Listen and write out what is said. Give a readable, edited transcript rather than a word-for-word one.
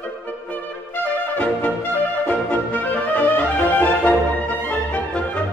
(no speech)